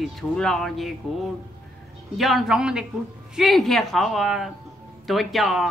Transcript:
Chú lo gì cũng do giống thì cũng chuyên kia họ tôi cho.